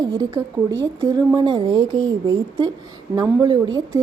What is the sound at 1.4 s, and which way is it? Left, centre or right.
A woman's voice, centre.